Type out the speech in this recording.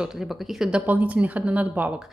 Либо каких-то дополнительных однонадбавок.